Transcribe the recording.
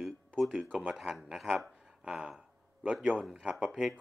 ผู้ถือกรมธรรม์นะครับ รถยนต์ครับประเภท